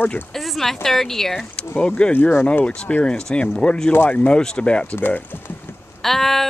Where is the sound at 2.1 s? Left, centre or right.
Left.